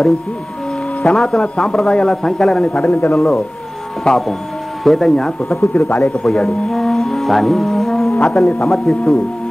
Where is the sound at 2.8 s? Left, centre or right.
Left.